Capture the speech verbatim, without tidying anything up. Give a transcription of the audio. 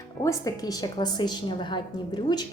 Ось такі ще класичні елегантні брючки.